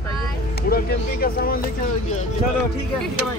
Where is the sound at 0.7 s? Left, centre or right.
Left.